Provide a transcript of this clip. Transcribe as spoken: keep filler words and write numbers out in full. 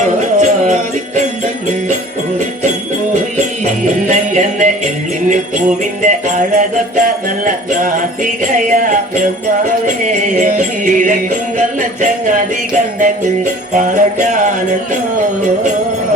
ചങ്ങാതി കണ്ടങ്ങ് കൊതിച്ചും പോയി. അങ്ങനെ എള്ളിന് പൂവിന്റെ അഴകൊത്ത നല്ല നാസികയാ ബ്രഹ്മാവേ, കിഴക്കും കള്ള ചങ്ങാതി കണ്ടങ്ങ് പറഞ്ഞാനല്ലോ.